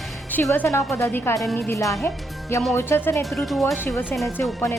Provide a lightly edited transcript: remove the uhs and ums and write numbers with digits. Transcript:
शिवसेना पदाधिकाऱ्यांनी दिलं आहे. या मोर्चाचं नेतृत्व शिवसेनेचे उपनेते.